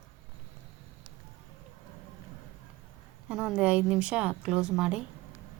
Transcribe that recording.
ನಾನು ಒಂದು 5 ನಿಮಿಷ ಕ್ಲೋಸ್ ಮಾಡಿ.